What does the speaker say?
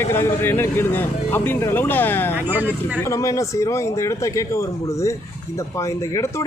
கேட்குறாங்க, என்னன்னு கேளுங்க அப்படின்ற அளவில் நடந்துட்டு இருக்கு. நம்ம என்ன செய்கிறோம், இந்த இடத்த கேட்க வரும் பொழுது இந்த இடத்தோட.